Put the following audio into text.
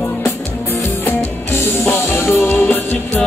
บอกให้รู้ว่าฉันเค